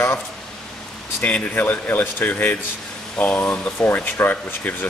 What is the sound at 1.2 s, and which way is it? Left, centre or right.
Speech, left.